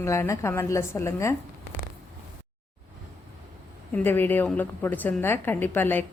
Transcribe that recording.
கமெண்டில் சொல்லுங்கள். இந்த வீடியோ உங்களுக்கு பிடிச்சிருந்தா கண்டிப்பாக லைக்.